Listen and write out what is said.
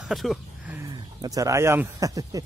Aduh, ngejar ayam.